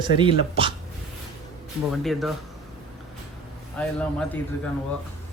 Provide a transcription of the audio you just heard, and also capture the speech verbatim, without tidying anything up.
சரியில்லைப்பா. நம்ம வண்டி ஏதோ ஆயிலெலாம் மாற்றிக்கிட்டு இருக்கானுவோ.